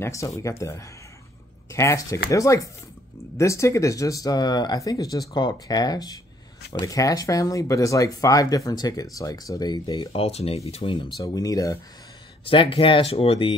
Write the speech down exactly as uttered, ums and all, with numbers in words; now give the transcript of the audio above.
Next up, we got the cash ticket. There's like, this ticket is just, uh, I think it's just called Cash or the Cash Family, but it's like five different tickets. Like, so they, they alternate between them. So we need a stack of cash or the